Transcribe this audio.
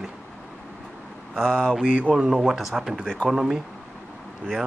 We all know what has happened to the economy. Yeah.